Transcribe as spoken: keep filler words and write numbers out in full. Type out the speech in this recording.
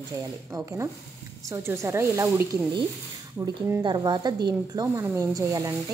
చేయాలి, ఓకేనా? సో చూసారా, ఇలా ఉడికింది. ఉడికిన తర్వాత దీంట్లో మనం ఏం చేయాలంటే